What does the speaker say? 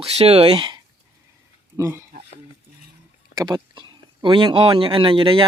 ເສີຍ ນີ້ ກໍບໍ່ โอ้ย ยังอ่อน ยังอันนั้นอยู่ได้ย